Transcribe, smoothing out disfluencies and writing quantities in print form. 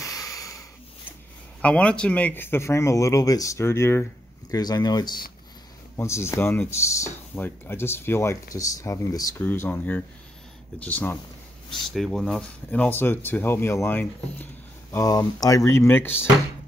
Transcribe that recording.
I wanted to make the frame a little bit sturdier because I know it's, once it's done, it's like, I just feel like just having the screws on here, it's just not stable enough. And also to help me align, I remixed.